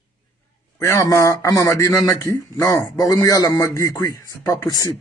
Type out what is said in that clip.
Ama Madina naki non bɔxi mu yala magi kui, c'est pas possible.